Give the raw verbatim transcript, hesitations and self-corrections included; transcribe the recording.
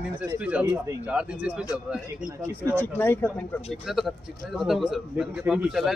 दिन से इस पे चल रहा है, चार दिन से इस पे चल रहा है। इसकी चिकनाई खत्म कर। चिकना तो खत- चिकनाई तो खत्म हो सर, बन के पंप चला है।